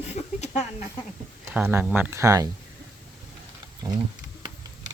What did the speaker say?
ท่านั่ง ท่านั่งมัดไข่ โอ้